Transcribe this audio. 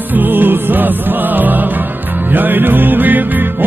Zaspala, ja je ljubim.